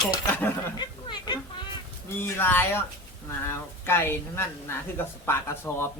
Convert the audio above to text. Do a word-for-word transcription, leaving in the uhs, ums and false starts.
มีลายอ่ะหนาไก่ทั้งนั้นหนาคือกับปากกระสอบ